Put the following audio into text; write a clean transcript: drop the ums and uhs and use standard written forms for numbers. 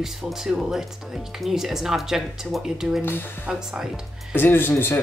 Useful tool. You can use it as an adjunct to what you're doing outside. It's interesting you say.